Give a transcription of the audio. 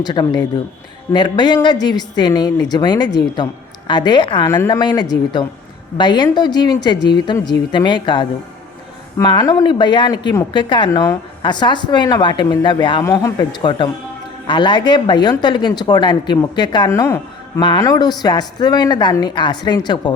లేదు. నిర్భయంగా జీవిస్తేనే నిజమైన జీవితం, అదే ఆనందమైన జీవితం. భయంతో జీవించే జీవితం జీవితమే కాదు. మానవుని భయానికి ముఖ్య కారణం అశాశ్వతమైన వాటి మీద వ్యామోహం పెంచుకోవటం. అలాగే భయం తొలగించుకోవడానికి ముఖ్య కారణం మానవుడు శాశ్వతమైన దాన్ని ఆశ్రయించకపోవడం.